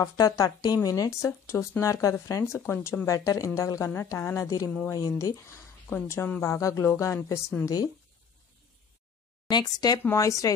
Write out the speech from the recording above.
After 30 minutes చూస్తున్నారు కదా friends, కొంచెం బెటర్, ఇందాక కన్నా ట్యాన్ అది రిమూవ్ అయ్యింది, కొంచెం బాగా గ్లోగా అనిపిస్తుంది. Next step moisturize.